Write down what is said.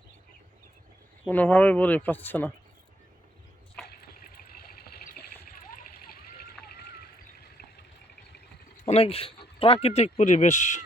কোনোভাবে বড়ই পাচ্ছে না। অনেক প্রাকৃতিক পরিবেশ।